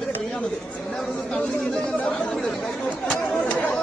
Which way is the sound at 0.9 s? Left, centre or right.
Centre.